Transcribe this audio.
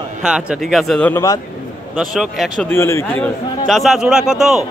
আচ্ছা ঠিক আছে, ধন্যবাদ। দর্শক 102 হলে বিক্রি করে। চাচা জোড়া কত?